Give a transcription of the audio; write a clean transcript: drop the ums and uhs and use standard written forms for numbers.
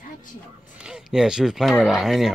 Touch it. Yeah, she was playing with a hiney.